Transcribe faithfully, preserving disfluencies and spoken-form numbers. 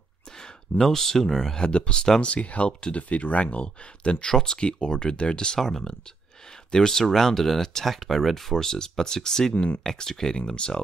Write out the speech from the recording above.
No sooner had the Povstantzi helped to defeat Wrangel than Trotsky ordered their disarmament. They were surrounded and attacked by Red forces, but succeeded in extricating themselves.